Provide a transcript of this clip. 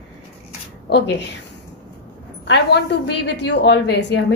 Okay, I want to be with you always, ये।